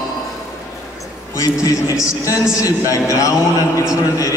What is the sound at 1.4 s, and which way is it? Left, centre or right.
A man's voice, left.